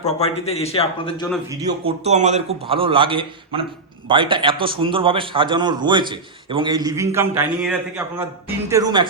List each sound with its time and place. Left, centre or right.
0.0 s a man's voice: centre
1.3 s a man's voice: centre